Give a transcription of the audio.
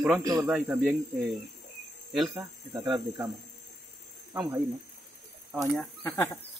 Pronto, ¿verdad? Y también Elsa está atrás de cámara. Vamos a ir, ¿no? A bañar.